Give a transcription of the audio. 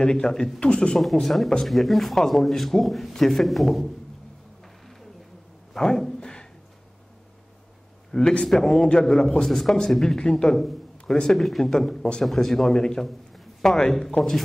Américains. Et tous se sentent concernés parce qu'il y a une phrase dans le discours qui est faite pour eux. Ah ouais. L'expert mondial de la processcom, c'est Bill Clinton. Vous connaissez Bill Clinton, l'ancien président américain? Pareil, quand il